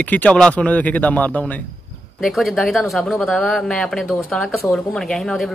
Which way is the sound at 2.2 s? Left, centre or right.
Centre.